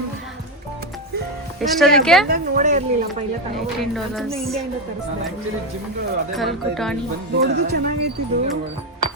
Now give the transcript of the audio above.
ಎಷ್ಟದಕ್ಕೆ? ನೋಡೇ ಇರ್ಲಿಲ್ಲಪ್ಪ, ಇಲ್ಲ. $18. ಇಂಡಿಯಾಯಿಂದ ತರಿಸ್ದೆ. ಕಲ್ಕುಟಾಣಿ. ದೊಡ್ಡದು ಚೆನ್ನಾಗೈತಿದು.